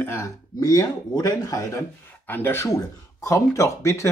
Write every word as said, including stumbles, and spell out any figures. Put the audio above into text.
Meer oder in Haldern an der Schule. Kommt doch bitte.